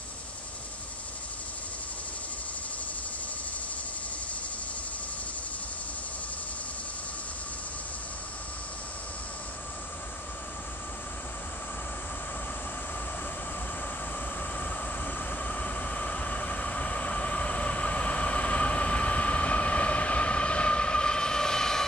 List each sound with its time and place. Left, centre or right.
14.5 s train: left; by 21.8 s centre